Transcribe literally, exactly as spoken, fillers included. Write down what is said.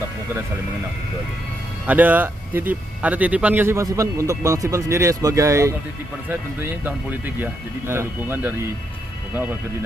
Tatap muka dan saling mengenal, itu aja. Ada titip, ada titipan nggak sih Bang Steven untuk Bang Steven sendiri ya sebagai? Kalau titipan saya tentunya tahun politik ya. Jadi minta Nah. dukungan dari pertama Pak Ferdinand.